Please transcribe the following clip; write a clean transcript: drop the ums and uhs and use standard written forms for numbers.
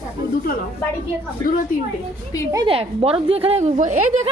দুটো নাও, বাড়ি গিয়ে খাবো। দুটো তিনটে। এই দেখ বরফ দিয়ে এখানে, এই দেখ।